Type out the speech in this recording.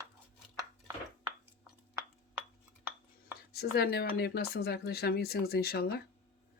Sizler ne var ne yok, nasılsınız arkadaşlar? İyisiniz inşallah.